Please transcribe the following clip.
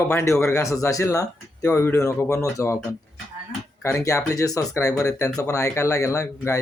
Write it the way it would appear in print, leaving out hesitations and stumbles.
भांडी वगैरे घासत जाशील ना, तेव्हा व्हिडिओ नको बनवत जाऊ आपण. हा ना. कारण की आपले जे सबस्क्रायबर आहेत त्यांचं पण ऐकायला लागेल ना. गाय.